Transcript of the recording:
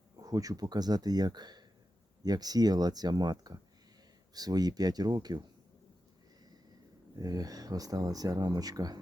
Хочу показати, як сіяла ця матка в свої 5 років. Осталася рамочка.